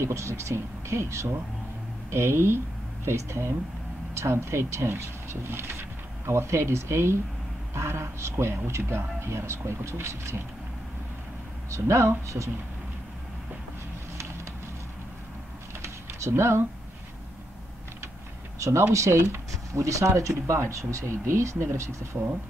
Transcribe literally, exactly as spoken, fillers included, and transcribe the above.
Equal to sixteen. Okay, so a first term times third term. So our third is a r square, which you got a r square equal to sixteen. So now, excuse me. So now, so now we say we decided to divide. So we say this negative sixty-four.